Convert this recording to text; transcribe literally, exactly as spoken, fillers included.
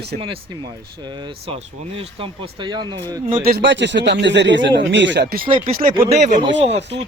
Ти мене знімаєш, Е, Саш, вони ж там постійно. Ну ти ж бачиш, що там не зарізано. Міша, пішли, пішли, подивимось. Дорога, тут.